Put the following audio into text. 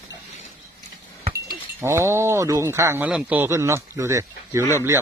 โอ้ดูข้างๆมันเริ่มโตขึ้นเนาะดูสิผิวเริ่มเรียบ